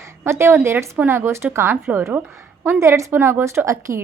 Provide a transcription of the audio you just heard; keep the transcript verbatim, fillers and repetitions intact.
ಮತ್ತು ಒಂದು ಎರಡು ಸ್ಪೂನ್ ಆಗುವಷ್ಟು ಕಾರ್ನ್ಫ್ಲೋರು, ಒಂದೆರಡು ಸ್ಪೂನ್ ಆಗುವಷ್ಟು ಅಕ್ಕಿ.